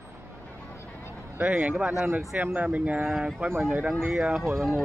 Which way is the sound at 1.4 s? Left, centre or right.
Right.